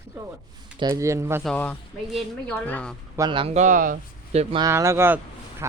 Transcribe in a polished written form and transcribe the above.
โสด ใจเย็นป้าซอ ไม่เย็นไม่ย้อนละ วันหลังก็เก็บมาแล้วก็